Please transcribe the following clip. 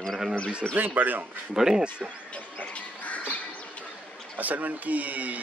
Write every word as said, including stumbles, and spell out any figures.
मेरे ख्याल में बीस। नहीं, बड़े होंगे। बड़े हैं इससे। असल में इनकी।